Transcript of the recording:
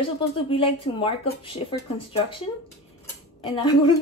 They're supposed to be like to mark up shit for construction. And I go to